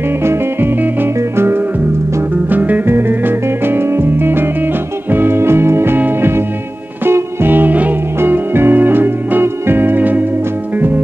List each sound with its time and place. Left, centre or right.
0.2 s music: right
2.5 s music: right